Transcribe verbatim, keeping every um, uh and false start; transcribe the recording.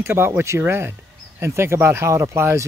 Think about what you read and think about how it applies.